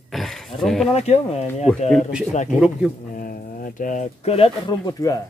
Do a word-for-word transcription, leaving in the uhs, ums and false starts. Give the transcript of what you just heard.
Rumput lagi, Om. Nah, ini ada rumput lagi. Murup yuk. Nah, ada Goliat rumput dua.